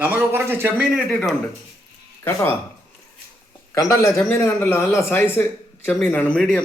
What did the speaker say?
നമുക്ക് കുറച്ച് ചെമ്മീൻ കിട്ടിയിട്ടുണ്ട് കേട്ടോ. കണ്ടല്ലോ, ചെമ്മീൻ കണ്ടല്ലോ, നല്ല സൈസ് ചെമ്മീനാണ്, മീഡിയം.